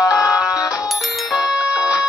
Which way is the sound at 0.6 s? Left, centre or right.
Left.